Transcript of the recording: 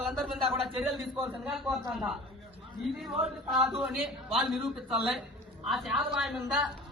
వాళ్ళందరి మీద కూడా చర్యలు తీసుకోవాల్సిందిగా కోరుతున్నా. ఇది రోడ్డు కాదు అని వాళ్ళు నిరూపించాలి. ఆ శాలవాయి మీద.